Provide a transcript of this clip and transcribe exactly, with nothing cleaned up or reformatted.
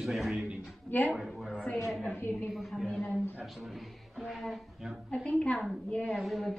Usually every evening. Yeah. We're, we're open, So yeah, a few people come Yeah. in and Absolutely. yeah. Yeah. I think um yeah we were.